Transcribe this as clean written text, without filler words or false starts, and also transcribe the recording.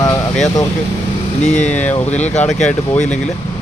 അറിയാത്തവർക്ക് ഇനി ഒറിജിനൽ കാർഡൊക്കെ ആയിട്ട് പോയില്ലെങ്കിൽ.